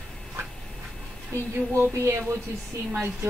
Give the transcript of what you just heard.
And you will be able to see my